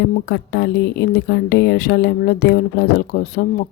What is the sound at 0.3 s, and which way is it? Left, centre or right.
A woman's voice, left.